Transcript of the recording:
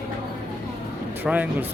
트라이앵글.